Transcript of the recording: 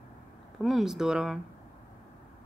По-моему, здорово.